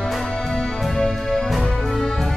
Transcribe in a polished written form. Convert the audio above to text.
(no speech)